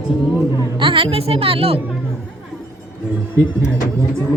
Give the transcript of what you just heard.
อาหารไปใส่บาตรลูก ปิดท้ายขบวน